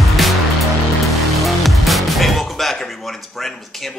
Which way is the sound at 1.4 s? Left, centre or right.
Centre.